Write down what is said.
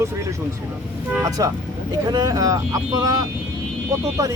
Relation ছিল। আচ্ছা, এখানে আপনারা কত তারিখ?